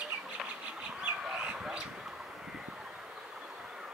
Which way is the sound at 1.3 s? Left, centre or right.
Centre.